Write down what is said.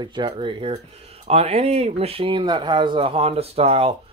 Jet right here. On any machine that has a Honda style